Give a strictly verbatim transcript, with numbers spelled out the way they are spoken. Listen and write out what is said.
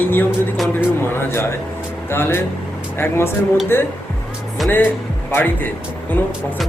এই নিয়ম যদি কন্টিনিউ মানা যায়, তাহলে এক মাসের মধ্যে মানে বাড়িতে কোনো।